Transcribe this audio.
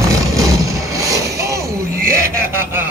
Oh, yeah!